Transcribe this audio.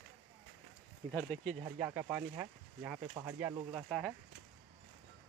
इधर देखिए झरिया का पानी है, यहाँ पे पहाड़िया लोग रहता है।